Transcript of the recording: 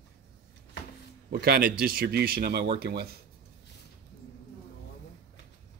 What kind of distribution am I working with? Normal.